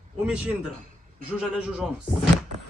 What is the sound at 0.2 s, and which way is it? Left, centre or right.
A man's voice, centre.